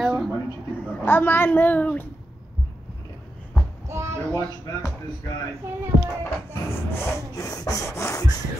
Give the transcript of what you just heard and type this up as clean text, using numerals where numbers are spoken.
Why don't you think about Of my mood. You watch back this guy.